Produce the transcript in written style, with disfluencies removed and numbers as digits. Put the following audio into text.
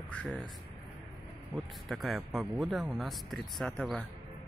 Вот такая погода у нас 30